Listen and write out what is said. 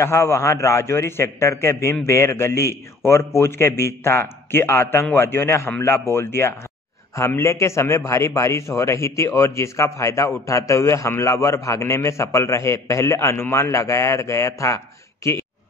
यह वाहन राजौरी सेक्टर के भीमबेर गली और पूंछ के बीच था कि आतंकवादियों ने हमला बोल दिया। हमले के समय भारी बारिश हो रही थी और जिसका फायदा उठाते हुए हमलावर भागने में सफल रहे। पहले अनुमान लगाया गया था कि।